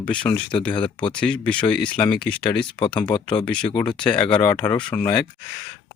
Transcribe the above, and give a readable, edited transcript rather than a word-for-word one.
অনুষ্ঠিত 2025। বিষয় Islamic studies, প্রথম পত্র, বিষয় কোড হচ্ছে 111801।